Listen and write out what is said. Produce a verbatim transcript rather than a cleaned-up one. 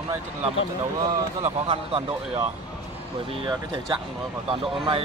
Hôm nay là một trận đấu rất là khó khăn với toàn đội, bởi vì cái thể trạng của toàn đội hôm nay.